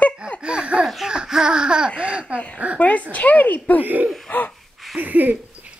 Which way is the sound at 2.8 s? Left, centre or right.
Left.